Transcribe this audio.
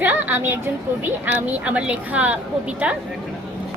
আমি একজন কবি। আমি আমার লেখা কবিতা।